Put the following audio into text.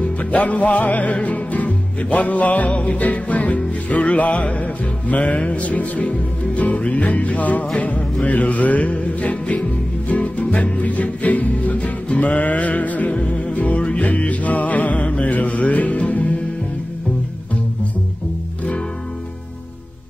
One life, one love, through life. Memories are made of this. Memories are made of this.